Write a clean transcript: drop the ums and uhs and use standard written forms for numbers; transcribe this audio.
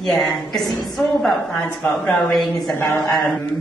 Yeah, because it's all about plants, about growing, it's about